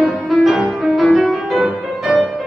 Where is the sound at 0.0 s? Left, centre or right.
Centre.